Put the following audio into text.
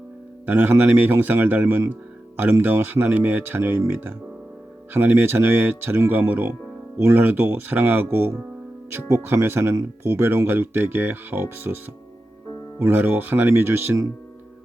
나는 하나님의 형상을 닮은 아름다운 하나님의 자녀입니다. 하나님의 자녀의 자존감으로 오늘 하루도 사랑하고 축복하며 사는 보배로운 가족 되게 하옵소서. 오늘 하루 하나님이 주신